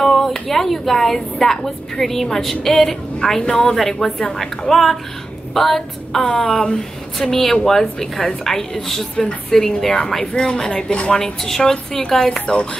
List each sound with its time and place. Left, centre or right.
0.0 s a woman's voice: centre
6.2 s a woman's voice: left
7.2 s a woman's voice: centre
11.1 s a woman's voice: centre